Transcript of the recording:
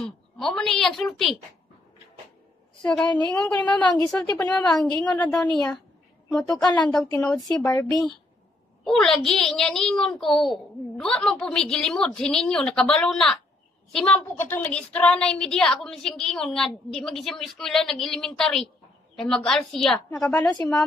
Mao man ni iyang sulti. So kay niingon ko ni mama, ang gisulti po ni mama, ang giingon ra daw niya. Mutukan lang daw tinuod si Barbie. O lagi nya ningon ko, duwa man pumigilimod si ninyo nakabalo na. Si ma'am po katong nag-istorya na yung media ako man siyang giingon nga di magisi mo eskwela nag-elementary. Kay mag-al siya. Nakabalo si mama.